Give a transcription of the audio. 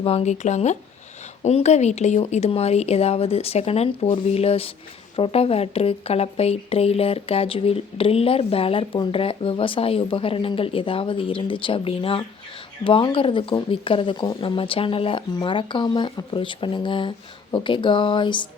வாங்கிக்கலாங்க. உங்கள் வீட்லேயும் இது மாதிரி ஏதாவது second hand four wheelers, rotavator, கலப்பை, ட்ரெய்லர், கேஜுவல், driller, baler போன்ற விவசாய உபகரணங்கள் ஏதாவது இருந்துச்சு அப்படின்னா வாங்கிறதுக்கும் விற்கிறதுக்கும் நம்ம சேனலை மறக்காமல் அப்ரோச் பண்ணுங்கள். Okay guys.